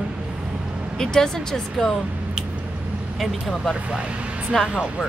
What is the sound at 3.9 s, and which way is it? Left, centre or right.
Speech, right.